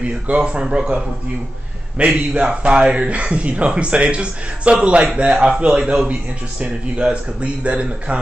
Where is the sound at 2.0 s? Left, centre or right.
Right.